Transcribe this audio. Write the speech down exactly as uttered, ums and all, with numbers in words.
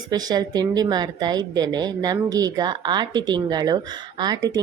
Special ತಿಂಡಿ ಮಾಡ್ತಾ ಇದ್ದೇನೆ. ನಮಗೀಗ ಆಟಿ ತಿಂಗಳು, ಆಟಿ.